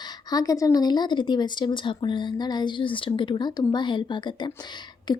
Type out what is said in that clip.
ಹಾಗೆ ಅದ್ರಲ್ಲಿ ನಾನು ಎಲ್ಲ ರೀತಿ ವೆಜಿಟೇಬಲ್ಸ್ ಹಾಕ್ಕೊಂಡಿರೋದ್ರಿಂದ ಡೈಜೆಸ್ಟಿವ್ ಸಿಸ್ಟಮ್ಗೆ ಕೂಡ ತುಂಬ ಹೆಲ್ಪ್ ಆಗುತ್ತೆ.